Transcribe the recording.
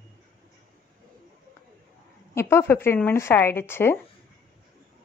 இப்போ 15 மினிட்ஸ் ஆயிடுச்சு.